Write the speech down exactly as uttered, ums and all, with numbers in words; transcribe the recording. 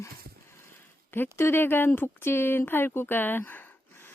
백두대간 북진 팔 구간.